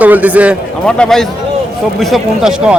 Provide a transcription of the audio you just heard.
বলতেছে? আমারটা ভাই 2450 কয়।